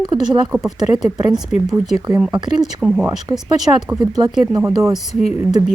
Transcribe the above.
Дуже легко повторити, в принципі, будь-яким акриличком, гуашкою. Спочатку від блакитного до